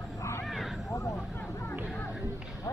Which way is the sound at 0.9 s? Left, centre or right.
Left.